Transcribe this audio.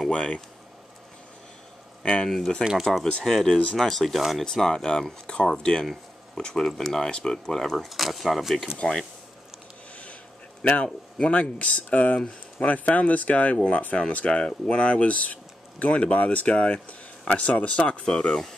Away. And the thing on top of his head is nicely done. It's not carved in, which would have been nice, but whatever. That's not a big complaint. Now, when I found this guy, well, not found this guy, when I was going to buy this guy, I saw the stock photo.